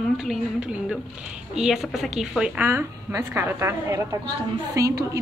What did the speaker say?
Muito lindo, muito lindo. E essa peça aqui foi a mais cara, tá? Ela tá custando R$